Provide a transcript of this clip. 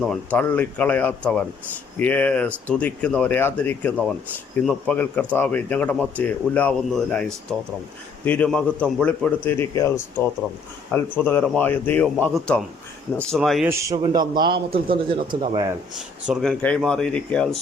തള്ളിക്കളയാത്തവൻ, സ്തുതിക്കുന്നവരെ ആദരിക്കുന്നവൻ, ഇന്ന് പകൽ കർത്താവെ ഞങ്ങളുടെ മധ്യേ ഉലാവുന്നതിനായി സ്തോത്രം. തിരുമഹത്വം വെളിപ്പെടുത്തിയിരിക്കാൻ സ്തോത്രം. അത്ഭുതകരമായ ദൈവമഹത്വം നസറായ യേശുവിന്റെ നാമത്തിൽ തന്നെ ജനത്തിന്റെ മേൽ സ്വർഗം കൈമാറിയിരിക്കാൻ.